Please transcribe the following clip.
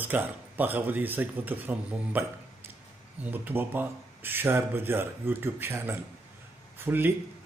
Namaskar, Bhagavathi Isakki Muthu from Mumbai. Muthu Baba Share Bazaar YouTube channel. Fully.